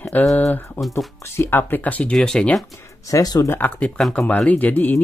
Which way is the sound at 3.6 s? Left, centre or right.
Centre.